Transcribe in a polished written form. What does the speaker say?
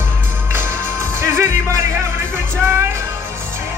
Is anybody having a good time?